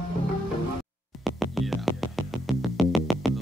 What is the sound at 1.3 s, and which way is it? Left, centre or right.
Music, centre.